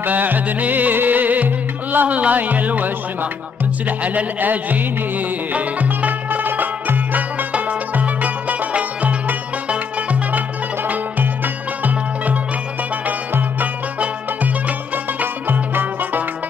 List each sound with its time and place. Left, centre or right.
0.0 s music: right
4.0 s music: right
10.9 s music: right
15.1 s music: right